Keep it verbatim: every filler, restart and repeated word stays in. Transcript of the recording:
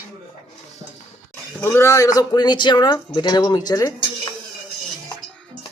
বন্ধুরা, এগুলো সব করে নিচ্ছি আমরা, বেটে নেবো মিক্সচারে।